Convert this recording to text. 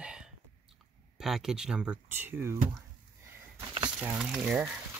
Package number 2 is down here.